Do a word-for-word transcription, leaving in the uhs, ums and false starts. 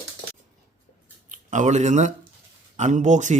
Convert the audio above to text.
അവളിരുന്ന് unbox.